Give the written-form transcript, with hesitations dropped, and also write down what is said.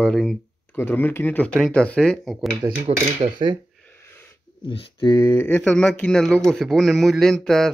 4530C o 4530C. Estas máquinas luego se ponen muy lentas.